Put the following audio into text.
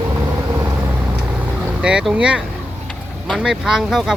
แต่ตรงเนี้ย มันไม่พังเท่ากับ